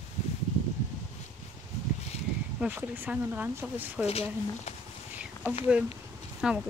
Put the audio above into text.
Weil Friedrichshagen und Ransdorf ist voll geil, ne? Obwohl Hamburg.